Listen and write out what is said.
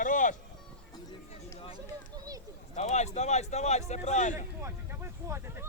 Хорош. Вставай, вставай, вставай, все правильно. Хочуть, а ви ходите.